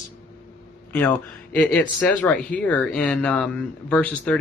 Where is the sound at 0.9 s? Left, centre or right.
Centre.